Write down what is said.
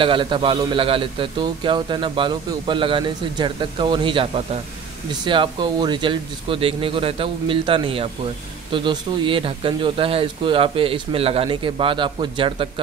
लगा लेता है, बालों में लगा लेता है। तो क्या होता है ना, बालों पे ऊपर लगाने से जड़ तक का वो नहीं जा पाता, जिससे आपको वो रिजल्ट जिसको देखने को रहता है वो मिलता नहीं आपको। तो दोस्तों ये ढक्कन जो होता है इसको आप इसमें लगाने के बाद आपको जड़ तक का।